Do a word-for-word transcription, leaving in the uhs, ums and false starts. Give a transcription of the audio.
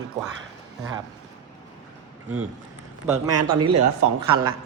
ดีกว่านะครับ อืม Burgman ตอนนี้เหลือ สอง คันละ